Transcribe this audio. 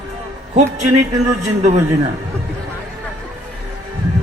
খুব চিনি কিন্তু চিনতে পারছি না।